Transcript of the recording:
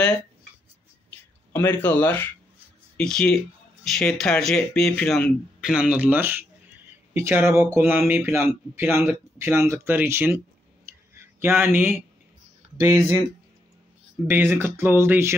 Amerikalılar iki şey tercih etmeyi planladılar. İki araba kullanmayı planladıkları için, yani benzin kıtlığı olduğu için.